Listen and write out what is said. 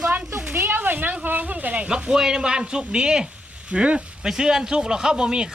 บ่อันสุกดีเอาไว้นั่งห้องหุ่นก็ได้ มะกล้วยนี่บ่ทันสุกดี เออ ไปซื้ออันสุกแล้วเขาบ่มี